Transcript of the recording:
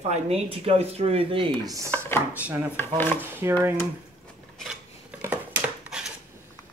I need to go through these. Thanks, Shannon, for volunteering.